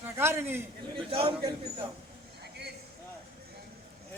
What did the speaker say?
గారిని. గెలిపిద్దాం, గెలిపిద్దాం.